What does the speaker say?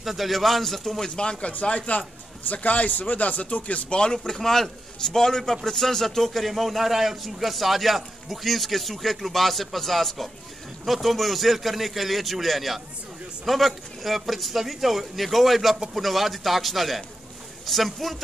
Nadaljevanj, zato mu je zmanjkalo cajta. Zakaj? Seveda zato, ker je zbolel prehmalo, zbolel je pa predvsem zato, ker je imel najraje od suhega sadja bohinjske suhe klobase pa zasko. No, to mu je vzelo kar nekaj let življenja. No, ampak predstavitev njegova je bila pa ponavadi takšnale. Sem punta.